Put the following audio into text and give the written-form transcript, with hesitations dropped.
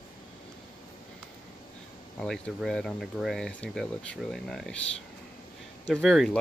I like the red on the gray. I think that looks really nice. They're very